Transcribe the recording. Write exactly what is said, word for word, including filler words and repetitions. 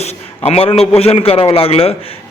आमरण उपोषण करावं लागलं.